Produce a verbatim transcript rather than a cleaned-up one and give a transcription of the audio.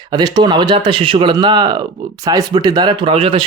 ಅದೆಷ್ಟೋ ನವಜಾತ ಶಿಶುಗಳನ್ನ ಸಾಯಿಸ್ಬಿಟ್ಟಿದ್ದಾರೆ ಅಥವಾ ನವಜಾತ.